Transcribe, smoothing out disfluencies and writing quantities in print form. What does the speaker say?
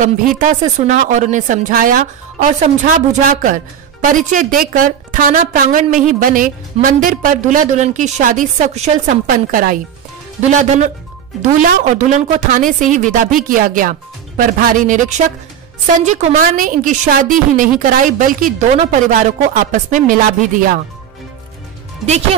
गंभीरता से सुना और उन्हें समझाया और समझा बुझाकर परिचय देकर थाना प्रांगण में ही बने मंदिर पर दूल्हा दुल्हन की शादी सकुशल संपन्न कराई। दूल्हा और दुल्हन को थाने से ही विदा भी किया गया। प्रभारी निरीक्षक संजय कुमार ने इनकी शादी ही नहीं कराई बल्कि दोनों परिवारों को आपस में मिला भी दिया। देखिए।